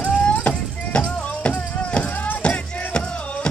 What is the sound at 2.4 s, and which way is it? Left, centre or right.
Music, left.